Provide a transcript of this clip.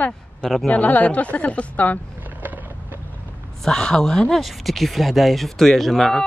ضربنا. يلا هلا توسخ الفستان. صحة وهنا. شفتي كيف الهدايا؟ شفتوا يا جماعة؟